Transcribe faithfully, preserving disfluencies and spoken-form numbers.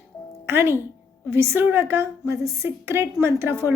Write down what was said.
आणि विसरू नका माझं सिक्रेट मंत्र फॉलो.